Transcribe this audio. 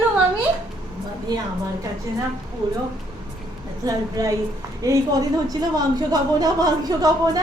মামি? মানে আমার কাছে না পুরো সারপ্রাইজ। এই কদিন হচ্ছিল মাংস খাবো না, মাংস খাবো না।